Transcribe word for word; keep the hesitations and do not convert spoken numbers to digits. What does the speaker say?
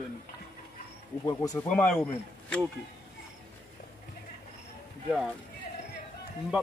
Ou pran konsyans, pran mayo men. Ok. Ja. M pa.